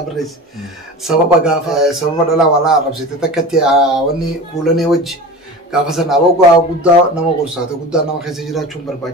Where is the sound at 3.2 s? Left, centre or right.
Centre.